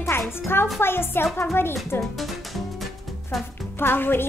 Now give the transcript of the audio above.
Qual foi o seu favorito? Favorito?